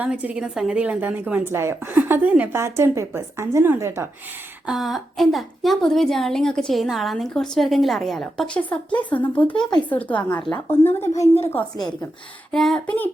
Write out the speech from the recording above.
വെച്ചിരിക്കുന്ന സംഗതികൾ എന്താണെന്ന് നിങ്ങൾക്ക് മനസ്സിലായോ? അത് തന്നെ പാറ്റേൺ പേപ്പേഴ്സ് 5 എണ്ണം ഉണ്ട് കേട്ടോ. എന്താ, ഞാൻ പൊതുവേ ജേർണലിംഗ് ഒക്കെ ചെയ്യുന്ന ആളാണെന്ന് നിങ്ങൾക്ക് കുറച്ച് പേർക്കെങ്കിലും അറിയാലോ. പക്ഷേ സപ്ലൈസ് ഒന്നും പൊതുവേ പൈസ കൊടുത്ത് വാങ്ങാറില്ല. ഒന്നാമത് ഭയങ്കര കോസ്റ്റ്ലി ആയിരിക്കും. പിന്നെ.